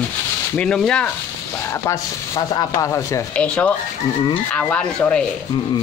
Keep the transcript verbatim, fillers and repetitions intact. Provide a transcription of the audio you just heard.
Minumnya pas pas apa saja? Esok, Mm-mm. awan, sore. Mm-mm.